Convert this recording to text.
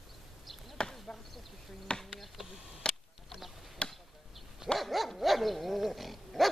Ну, это борцов еще не особо.